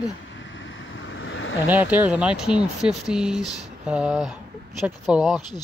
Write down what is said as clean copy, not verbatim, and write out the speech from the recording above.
And out there is a 1950s Czechoslovak.